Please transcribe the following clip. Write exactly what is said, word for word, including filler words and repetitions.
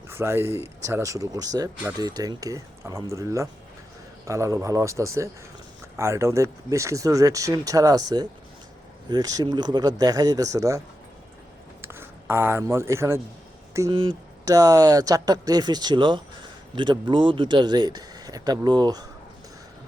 Fry ছাড়া শুরু করছে প্লাটি ট্যাঙ্কে, আলহামদুলিল্লাহ কালারও ভালো আসতেছে। আর এটার মধ্যে বেশ কিছু রেড শিম ছাড়া আছে, রেড শিমগুলি খুব একটা দেখা যেতেছে না। আর এখানে তিনটা চারটা ক্রেফিশ ছিল, দুইটা ব্লু দুইটা রেড, একটা ব্লু।